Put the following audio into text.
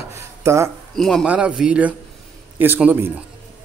Tá uma maravilha esse condomínio.